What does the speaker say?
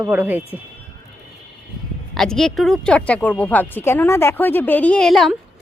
বড় হয়েছে। আজকে একটু রূপচর্চা করব ভাবছি, কেননা দেখো এই যে বেরিয়ে এলাম।